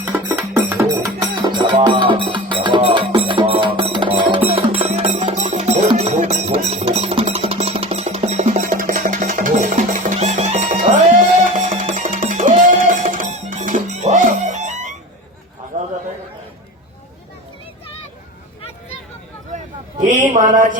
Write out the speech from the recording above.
हो, शाबास, शाबास, शाबास, शाबास. हो, हो, हो, हो. हो. हो. अंगावर जातंय का? ही मानाची.